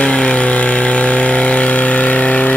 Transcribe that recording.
(no speech)